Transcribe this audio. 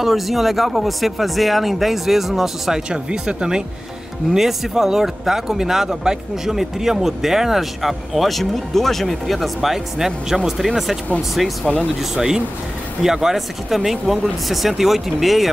Valorzinho legal para você fazer ela em 10 vezes no nosso site à vista também. Nesse valor tá combinado a bike com geometria moderna. A Oggi mudou a geometria das bikes, né? Já mostrei na 7.6 falando disso aí. E agora essa aqui também com ângulo de 68,5.